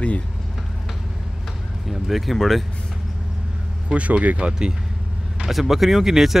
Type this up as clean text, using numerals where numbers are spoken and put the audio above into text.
रही हैं। ये आप देखें बड़े खुश होके खाती हैं। अच्छा, बकरियों की नेचर।